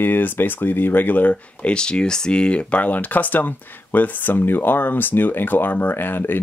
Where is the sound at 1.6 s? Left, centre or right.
Centre.